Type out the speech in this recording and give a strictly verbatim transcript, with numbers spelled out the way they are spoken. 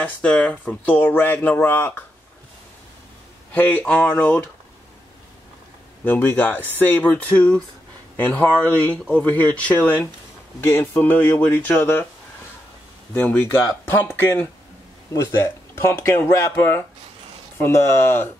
Master from Thor Ragnarok. Hey Arnold. Then we got Sabretooth and Harley over here chilling, getting familiar with each other. Then we got Pumpkin, what's that? Pumpkin Rapper from the